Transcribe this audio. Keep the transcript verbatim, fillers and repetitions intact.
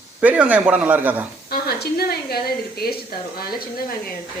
பெரிய வெங்காயம் போட்டால் நல்லா இருக்காதா? ஆஹா, சின்ன வெங்காயம் தான் இதுக்கு டேஸ்ட் தரும். அதனால சின்ன வெங்காயம் எடுத்து.